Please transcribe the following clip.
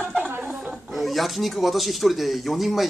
焼肉私一人で4人前。